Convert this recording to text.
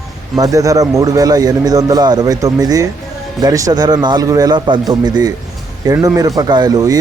మధ్య ధర 3869, గరిష్ట ధర 4019. ఎండుమిరపకాయలు ఈ